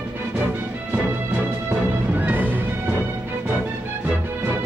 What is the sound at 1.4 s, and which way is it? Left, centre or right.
Music, right.